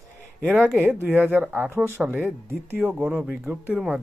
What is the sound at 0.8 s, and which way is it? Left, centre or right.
Speech, right.